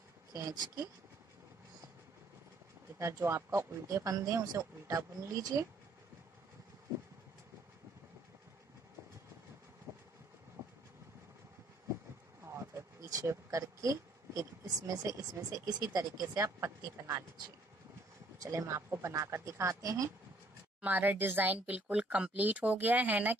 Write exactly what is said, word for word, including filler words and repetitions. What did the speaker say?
खींच के इधर जो आपका उल्टे फंदे हैं उसे उल्टा बुन लीजिए। और फिर पीछे करके फिर इसमें से इसमें से इसी तरीके से आप पत्ती बना लीजिए। चलिए हम आपको बनाकर दिखाते हैं। हमारा डिज़ाइन बिल्कुल कंप्लीट हो गया है ना।